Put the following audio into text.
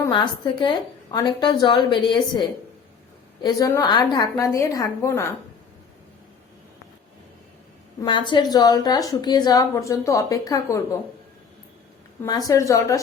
মাছ থেকে অনেকটা জল বেরিয়েছে, এজন্য আর ঢাকনা দিয়ে ঢাকবো না। মাছের জলটা শুকিয়ে যাওয়া পর্যন্ত অপেক্ষা করব। মাছের জলটা।